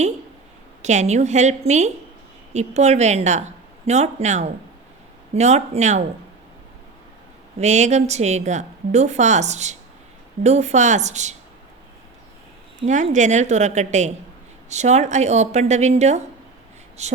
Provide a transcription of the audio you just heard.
Can you help me? ഇപ്പോൾ വേണ്ട. Not now. Not now. വേഗം ചെയ്യുക. Do fast. Do fast. ഞാൻ ജനൽ തുറക്കട്ടെ? Shall I open the window?